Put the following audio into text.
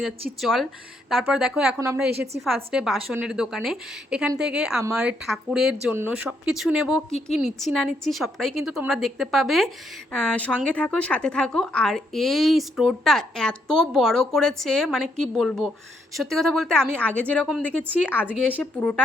যাচ্ছি, চল। তারপর দেখো এখন আমরা এসেছি ফার্স্টে বাসনের দোকানে। এখান থেকে আমার ঠাকুরের জন্য সব কিছু নেব, কি কি নিচ্ছি না নিচ্ছি সবটাই কিন্তু তোমরা দেখতে পাবে। সঙ্গে থাকো, সাথে থাকো। আর এই স্টোরটা এত বড় করেছে, মানে কি বলবো, সত্যি কথা বলতে আমি আগে যেরকম দেখেছি আজকে এসে পুরোটা।